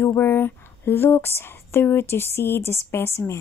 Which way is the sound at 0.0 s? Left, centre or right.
Left.